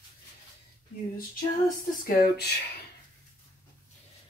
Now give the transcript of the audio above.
Use just a scotch.